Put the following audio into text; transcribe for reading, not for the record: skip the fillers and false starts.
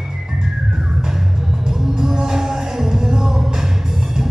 বন্ধুরা এলোমেলো।